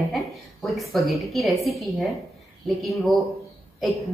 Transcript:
हैं। वो एक स्पगेटी की रेसिपी है, लेकिन वो एक